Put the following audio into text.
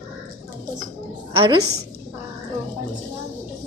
Arus?